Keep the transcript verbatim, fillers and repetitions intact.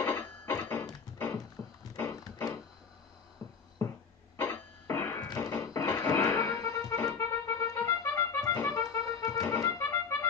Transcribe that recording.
(no speech)